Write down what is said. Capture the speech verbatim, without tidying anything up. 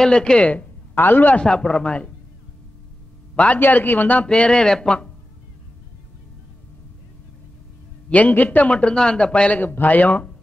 பயலுக்கு அல்வா சாப்பிடுற மாதிரி. வாத்தியாருக்கு இவன் தான் பேரே வைப்பான். என்கிட்ட மட்டும்தான் அந்த பயலுக்கு பயம்.